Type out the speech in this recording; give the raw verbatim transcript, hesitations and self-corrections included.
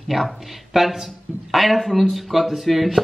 Ja, falls einer von uns, Gottes Willen,